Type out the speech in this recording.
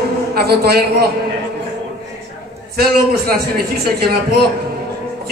Αυτό το έργο. Θέλω όμως να συνεχίσω και να πω.